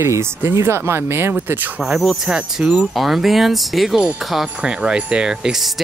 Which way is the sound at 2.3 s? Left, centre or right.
Centre.